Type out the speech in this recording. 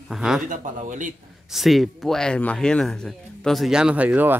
Ajá. Y ahorita para la abuelita. Sí, pues, imagínense. Entonces ya nos ayudó.